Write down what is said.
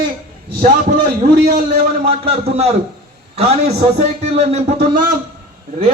షాపులో యూరియాలు లేవని మాట్లాడుతున్నారు. కానీ సొసైటీలో నింపుతున్నాం.